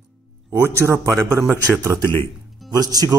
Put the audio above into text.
ഓച്ചിറ പരബ്രഹ്മ ക്ഷേത്രത്തിലെ വൃശ്ചികോ.